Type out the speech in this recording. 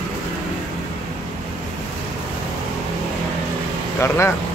Karena